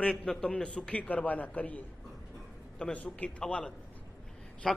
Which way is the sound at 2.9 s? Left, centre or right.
Left.